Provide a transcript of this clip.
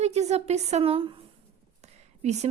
Записано.